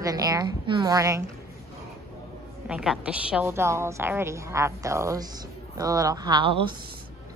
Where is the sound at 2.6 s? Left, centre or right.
Centre.